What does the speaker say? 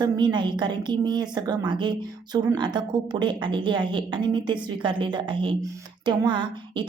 मी नाही, कारण की मी हे सगळं मागे सोडून आता खूप पुढे आलेली आहे आणि मी ते स्वीकारलेलं आहे. तेव्हा इथे.